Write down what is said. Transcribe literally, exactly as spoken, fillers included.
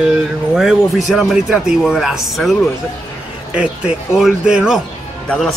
El nuevo oficial administrativo de la C W S este, ordenó, dado la